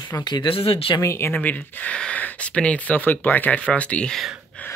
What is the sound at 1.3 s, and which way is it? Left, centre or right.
Speech, left.